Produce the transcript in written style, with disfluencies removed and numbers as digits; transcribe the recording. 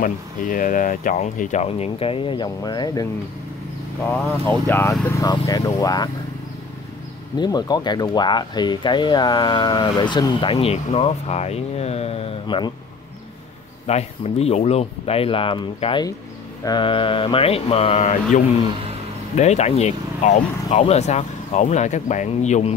Mình thì chọn những cái dòng máy đừng có hỗ trợ tích hợp card đồ họa. Nếu mà có card đồ họa thì cái vệ sinh tản nhiệt nó phải mạnh. Đây mình ví dụ luôn, đây là cái máy mà dùng đế tản nhiệt ổn. Ổn là sao? Ổn là các bạn dùng.